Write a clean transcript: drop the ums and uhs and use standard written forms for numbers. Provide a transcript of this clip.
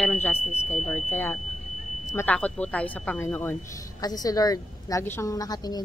Meron justice kay Lord. Kaya matakot po tayo sa Panginoon. Kasi si Lord, lagi siyang nakatingin.